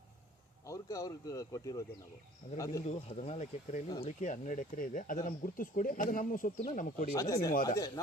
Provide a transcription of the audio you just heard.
ಅವ್ರಿಗೆ ಕೊಟ್ಟಿರೋದೇ ನಾವು. ಅಂದ್ರೆ ನಿಮ್ದು 14 ಎಕರೆಯಲ್ಲಿ ಉಳಿಕೆ 12 ಎಕರೆ ಇದೆ. ಅದು ನಮ್ಗೆ ಗುರುತಿಸ್ಕೊಡಿ, ಅದು ನಮ್ಮ ಸ್ವತ್ತನ್ನ ನಮ್ಗೆ ಕೊಡಿ ಅನ್ನೋದು ನಿಮ್ಮ ವಾದ. ಅದೇ.